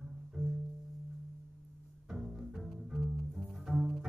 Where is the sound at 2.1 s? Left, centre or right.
Centre.